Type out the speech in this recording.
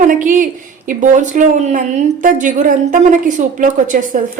మనకి ఈ బోన్స్లో ఉన్నంత జిగురంతా మనకి సూప్లోకి వచ్చేస్తుంది.